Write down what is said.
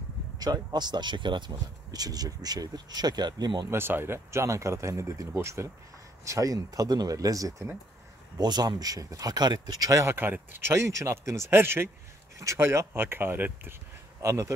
Çay asla şeker atmadan içilecek bir şeydir. Şeker, limon vesaire. Canan Karatay'ın ne dediğini boş verin. Çayın tadını ve lezzetini bozan bir şeydir. Hakarettir. Çaya hakarettir. Çayın için attığınız her şey çaya hakarettir. Anlatabiliyor.